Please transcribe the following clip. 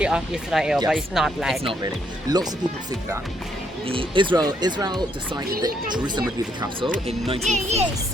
Of Israel, but it's not like It's not really. Lots of people think that. Israel decided that Jerusalem would be the capital in 1947.